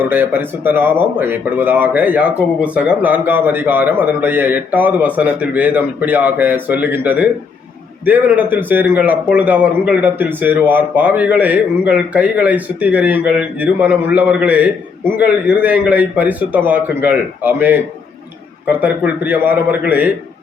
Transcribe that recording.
அவருடைய பரிசுத்த நாமம் மகிமைப்படுவதாக. யாக்கோபு புஸ்தகம் 4ஆம் அதிகாரம் அதனுடைய 8வது வசனத்தில் வேதம் இப்படியாக சொல்லுகின்றது: தேவனிடத்தில் சேருங்கள், அப்பொழுது அவர் உங்களிடத்தில் சேருவார். பாவிகளே, உங்கள் கைகளை சுத்திகரியுங்கள். இருமனம் உள்ளவர்களே, உங்கள் இருதயங்களை பரிசுத்தமாக்குங்கள். ஆமென். கர்த்தருக்குள் பிரியமானவர்களே,